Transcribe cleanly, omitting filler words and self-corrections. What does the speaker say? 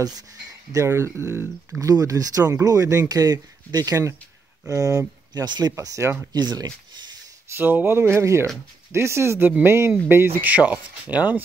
They're glued with strong glue, and then they can slip us, yeah, easily. So what do we have here? This is the main basic shaft, yeah.